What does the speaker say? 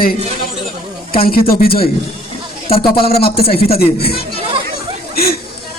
কাঙ্ক্ষিত বিজয়ী, তার কপাল আমরা মাপতে চাই ফিতা দিয়ে।